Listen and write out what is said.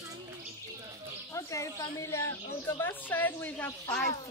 Okay, familia, on Cobás side we have five.